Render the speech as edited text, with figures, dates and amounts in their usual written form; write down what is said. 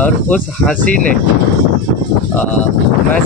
और उस हंसी ने मैं।